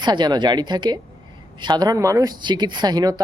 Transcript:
যেন জারি থাকে, সাধারণ মানুষ চিকিৎসাহীনতা।